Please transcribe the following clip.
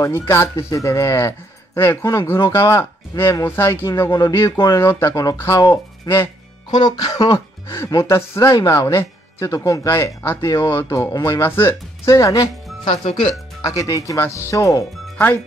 ニカってしててね。ね、このグロカワ、ね、もう最近のこの流行に乗ったこの顔、ね、この顔持ったスライマーをね、ちょっと今回当てようと思います。それではね、早速開けていきましょう。はい。